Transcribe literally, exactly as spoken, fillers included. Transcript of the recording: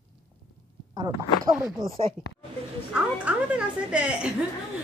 I don't, I forgot what I was gonna say. I don't, I don't think I said that.